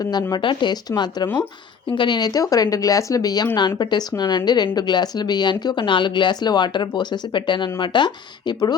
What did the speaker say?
ఉందన్నమాట టేస్ట్ మాత్రము. ఇంకా నేనైతే ఒక 2 గ్లాసులు బియ్యం నానబెట్టేసుకున్నానండి. 2 గ్లాసుల బియ్యానికి ఒక 4 గ్లాసులు వాటర్ పోసేసి పెట్టాను అనమాట. ఇప్పుడు.